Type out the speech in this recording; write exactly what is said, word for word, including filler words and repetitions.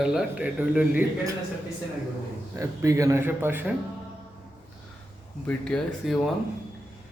এটা হইলো লিফট, বিজ্ঞানের পাশে BTI C one.